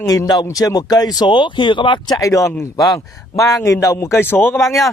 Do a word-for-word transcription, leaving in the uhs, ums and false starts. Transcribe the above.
Nghìn đồng trên một cây số khi các bác chạy đường. Vâng, ba nghìn đồng một cây số các bác nhá.